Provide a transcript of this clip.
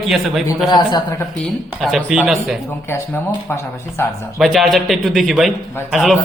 কি আছে ভাই ফোনের সাথে? ভিতরে আছে আপনার একটা পিন। আচ্ছা, pin আছে। এবং ক্যাশ মেমো, পাশাপাশি চার্জার। ভাই, চার্জারটা একটু দেখি ভাই। ভাই, আসলে।